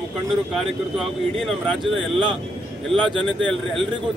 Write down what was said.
ಮುಖಂಡರು, ಕಾರ್ಯಕರ್ತರು ಹಾಗೂ ಇಡೀ ನಮ್ಮ ರಾಜ್ಯದ ಎಲ್ಲ ಜನತೆ ಎಲ್ರಿಗೂ.